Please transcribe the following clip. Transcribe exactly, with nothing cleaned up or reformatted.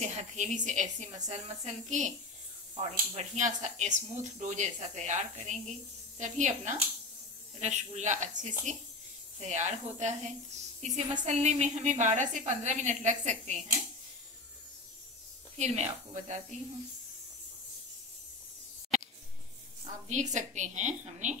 हथेली से ऐसे मसल मसल के और एक बढ़िया सा स्मूथ डो जैसा तैयार करेंगे, तभी अपना रसगुल्ला अच्छे से तैयार होता है। इसे मसलने में हमें बारह से पंद्रह मिनट लग सकते हैं। फिर मैं आपको बताती हूँ। आप देख सकते हैं हमने।